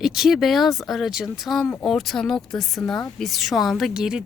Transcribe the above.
İki beyaz aracın tam orta noktasına biz şu anda geri